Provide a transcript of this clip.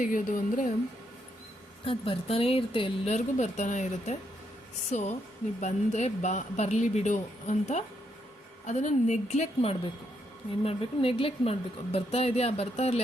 ತೆಗೆಯೋದು ಅಂದರೆ ಅದು ಬರ್ತಾನೇ ಇರುತ್ತೆ, ಎಲ್ಲರಿಗೂ ಬರ್ತಾನೆ ಇರುತ್ತೆ. ಸೊ ನೀವು ಬಂದರೆ ಬರಲಿ ಬಿಡು ಅಂತ ಅದನ್ನು ನೆಗ್ಲೆಕ್ಟ್ ಮಾಡಬೇಕು. ಏನು ಮಾಡಬೇಕು? ನೆಗ್ಲೆಕ್ಟ್ ಮಾಡಬೇಕು. ಬರ್ತಾ ಇದೆಯಾ, ಬರ್ತಾ ಇರಲಿ.